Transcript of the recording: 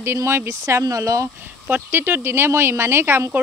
দিন মই বিশ্ৰাম নলওঁ, প্ৰতিটো দিনে মই ইমানেই কাম কৰোঁ।